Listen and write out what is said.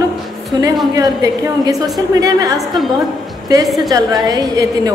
लोग सुने होंगे और देखे होंगे, सोशल मीडिया में आजकल बहुत तेज से चल रहा है ये तीनों।